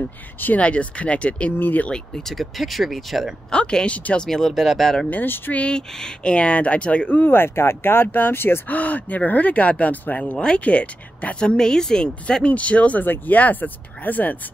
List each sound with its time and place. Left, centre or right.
0.6 s speech: left
1.6 s speech: left
1.9 s a woman's voice: centre
2.3 s speech: centre
3.5 s speech: centre
4.3 s speech: centre
5.1 s speech: left
5.5 s speech: left
7.1 s speech: left
8.6 s speech: left
11.3 s a woman's voice: centre; by 14.3 s left